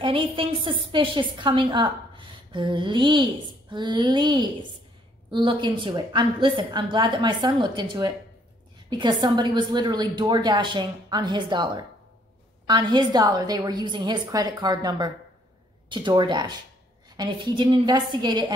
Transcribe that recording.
Anything suspicious coming up, please, please look into it. Listen, I'm glad that my son looked into it because somebody was literally door dashing on his dollar. On his dollar, they were using his credit card number to DoorDash. And if he didn't investigate it